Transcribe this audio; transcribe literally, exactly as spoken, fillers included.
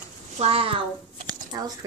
Wow. That was pretty.